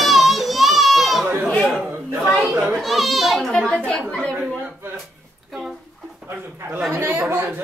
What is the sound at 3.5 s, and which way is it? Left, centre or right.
Speech, centre.